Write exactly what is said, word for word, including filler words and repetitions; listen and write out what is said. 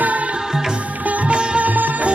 (no speech)